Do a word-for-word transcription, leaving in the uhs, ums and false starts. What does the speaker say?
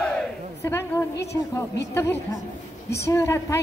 背番号にじゅうごミッドフィルダー石浦大。